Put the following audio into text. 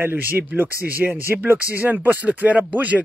جيب الأكسجين، جيب الأكسجين، بصلك في رب وجهك.